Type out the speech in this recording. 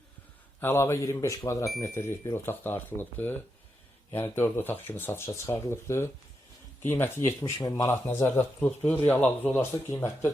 Əlavə 25 kvadrat metrlik bir otaq da artırılıbdır. Yəni 4 otaq kimi satışa çıxarılıbdır. Qiyməti 70 min manat nəzərdə tutulubdur. Real alıcı olarsa qiymətdə.